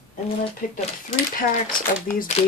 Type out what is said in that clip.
And then I picked up 3 packs of these